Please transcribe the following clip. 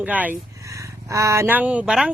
Ng barangay.